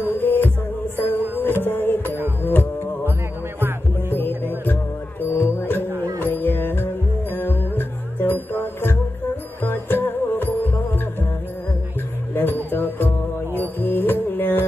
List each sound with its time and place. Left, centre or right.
0.2 s music: left
5.2 s music: left
12.4 s music: left